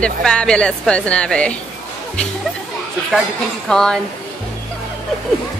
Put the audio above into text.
The fabulous person ever. Subscribe to Pinky Con.